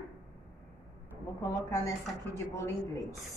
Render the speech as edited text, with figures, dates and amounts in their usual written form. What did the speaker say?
Vou colocar nessa aqui de bolo inglês.